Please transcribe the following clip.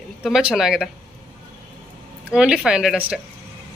ತುಂಬ ಚೆನ್ನಾಗಿದೆ. ಓನ್ಲಿ 500 ಅಷ್ಟೇ.